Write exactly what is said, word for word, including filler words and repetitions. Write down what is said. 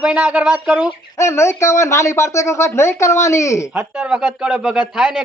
ભાઈના આગળ વાત કરું? એ નહીં કરવા, ના નહીં પાડતો એક વખત નહીં કરવાની. સત્તર વખત કરો ભગત થાય ને.